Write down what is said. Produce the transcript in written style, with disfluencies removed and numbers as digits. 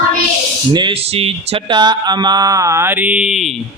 નેશી છટા અમારી.